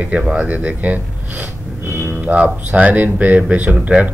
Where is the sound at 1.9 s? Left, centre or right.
Right.